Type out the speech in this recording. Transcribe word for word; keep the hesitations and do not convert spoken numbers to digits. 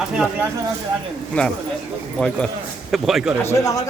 না, ভয় করে, ভয় করে।